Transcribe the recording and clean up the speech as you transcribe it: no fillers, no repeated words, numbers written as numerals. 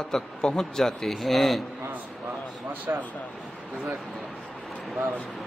तक पहुंच जाते हैं। माशाअल्लाह।